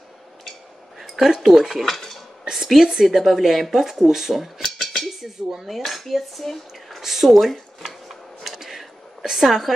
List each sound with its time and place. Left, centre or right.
0.5 s dishes: centre
2.8 s speech: centre
4.6 s a sound: centre
5.2 s speech: centre
5.8 s speech: centre
7.0 s a sound: centre